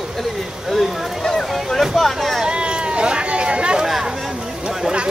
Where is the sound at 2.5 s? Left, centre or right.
Right.